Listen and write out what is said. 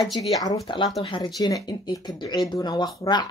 Xaajiga iyo caruurta alaabta waxaan rajeynaya in ay ka ducey doonaan. Waa quraac.